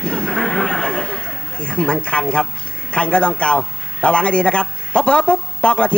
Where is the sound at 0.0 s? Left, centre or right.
Left.